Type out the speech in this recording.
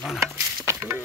Voilà.